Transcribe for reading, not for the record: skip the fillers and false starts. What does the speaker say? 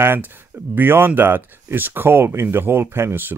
And beyond that is calm in the whole peninsula.